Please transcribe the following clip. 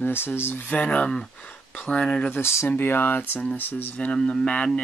This is Venom, Planet of the Symbiotes, and this is Venom the Madness.